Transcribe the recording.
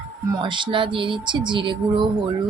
মশলা দিয়ে দিচ্ছি জিরে গুঁড়ো, হলুদ।